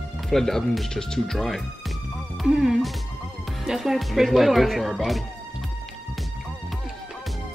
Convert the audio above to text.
I feel like the oven is just too dry. That's why I spray oil on It's not good for our body.